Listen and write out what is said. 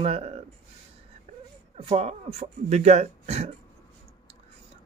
Bygga.